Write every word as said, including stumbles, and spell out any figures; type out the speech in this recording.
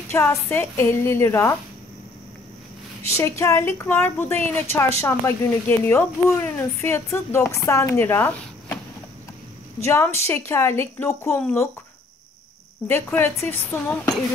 Kase elli lira. Şekerlik var. Bu da yine çarşamba günü geliyor. Bu ürünün fiyatı doksan lira. Cam şekerlik, lokumluk, dekoratif sunum ürünü.